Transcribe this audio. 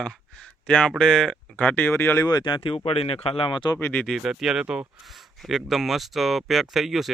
ત્યાં આપણે ઘાટી વરિયાળી હોય ત્યાંથી ઉપાડીને ખાલામાં ચોપી દીધી, તો અત્યારે તો એકદમ મસ્ત પેક થઈ ગયું છે.